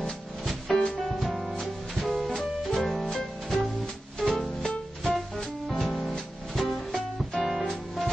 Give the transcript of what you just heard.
(no speech)